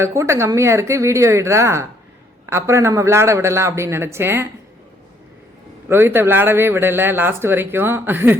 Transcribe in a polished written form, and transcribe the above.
கூட்டம் கம்மியாக இருக்குது, வீடியோ இடுறா, அப்புறம் நம்ம விளையாட விடலாம் அப்படின்னு நினச்சேன். ரோஹித்தை விளையாடவே விடலை லாஸ்ட் வரைக்கும்.